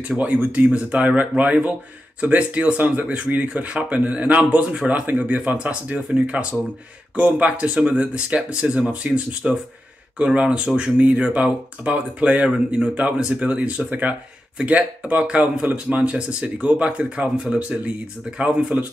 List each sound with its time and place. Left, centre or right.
0.2 s speech: right
10.4 s speech: centre
11.0 s speech: right